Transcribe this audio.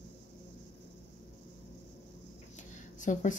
So for